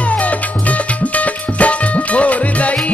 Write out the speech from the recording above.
Four दई।